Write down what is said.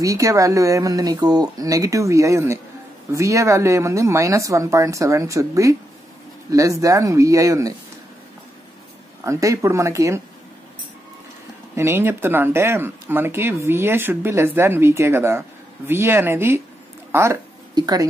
VK value ఏముంది నీకు? Negative VI ఉంది. విఏ వాల్యూ ఏముంది? -1.7 should be less than VI ఉంది. అంటే ఇప్పుడు మనకి ఏం, నేనేం చెప్తున్నా అంటే మనకి VA should be less than VK కదా. విఏ అనేది ఆర్ ఇక్కడ.